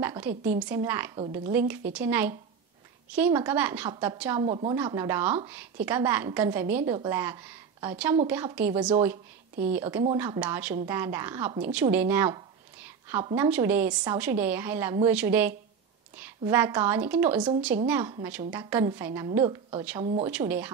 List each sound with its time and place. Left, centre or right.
0.0 s a woman's voice: centre